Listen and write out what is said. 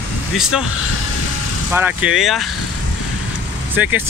¿Listo? Para que vea. Sé que esto